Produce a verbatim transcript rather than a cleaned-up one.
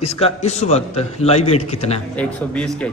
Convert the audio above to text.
इसका इस वक्त लाइव वेट कितना है? एक सौ बीस के।